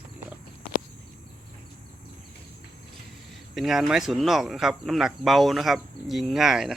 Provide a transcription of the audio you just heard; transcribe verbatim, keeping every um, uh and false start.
เป็นงานไม้สนนอกนะครับ น้ำหนักเบานะครับ ยิงง่ายนะ